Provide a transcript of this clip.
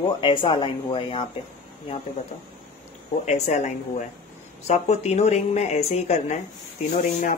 वो ऐसा अलाइन हुआ है यहाँ पे बताओ, वो ऐसे अलाइन हुआ है। सो आपको तीनों रिंग में ऐसे ही करना है, तीनों रिंग में।